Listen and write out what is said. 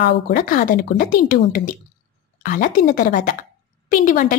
ఆవు కూడా కాదనకుండా తింటూ ఉంటుంది. అలా తిన్న తర్వాత పిండి వంటలు.